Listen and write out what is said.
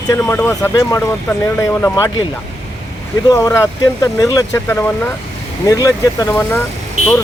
ಮಾಡುವ ಸಭೆ ಮಾಡುವಂಥ ನಿರ್ಣಯವನ್ನು ಮಾಡಲಿಲ್ಲ. ಇದು ಅವರ ಅತ್ಯಂತ ನಿರ್ಲಕ್ಷ್ಯತನವನ್ನು, ನಿರ್ಲಜ್ಜತನವನ್ನು.